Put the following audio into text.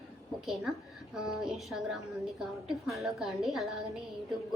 ఓకేనా? ఇన్స్టాగ్రామ్ ఉంది కాబట్టి ఫాలో కాండి. అలాగనే యూట్యూబ్.